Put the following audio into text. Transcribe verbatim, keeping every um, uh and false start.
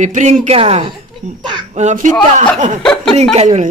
Priyanka, फिता, Priyanka.